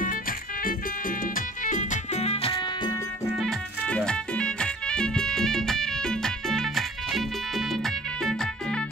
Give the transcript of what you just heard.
Yeah.